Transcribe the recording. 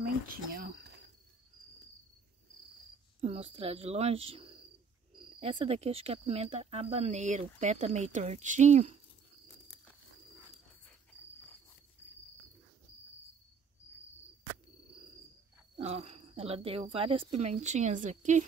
Pimentinha, ó. Vou mostrar de longe. Essa daqui acho que é a pimenta habaneiro. O pé tá meio tortinho. Ó, ela deu várias pimentinhas aqui.